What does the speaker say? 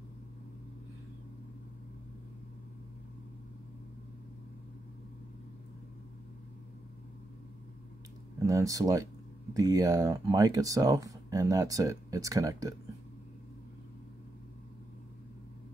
And then select the mic itself, and that's it. It's connected.